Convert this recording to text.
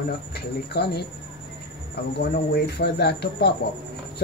Gonna click on it and we're gonna wait for that to pop up.